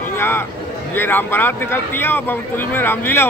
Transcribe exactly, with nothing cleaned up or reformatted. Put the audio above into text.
यहाँ ये राम बारात निकलती है और बमनपुरी में रामलीला।